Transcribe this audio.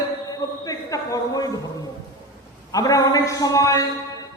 প্রত্যেকটা কর্মই ধর্ম। আমরা অনেক সময়